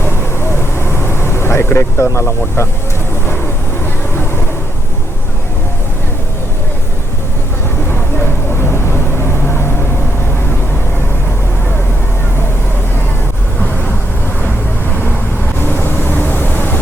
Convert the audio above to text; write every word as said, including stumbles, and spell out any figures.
हा इकडे एक टर्न आला मोठा.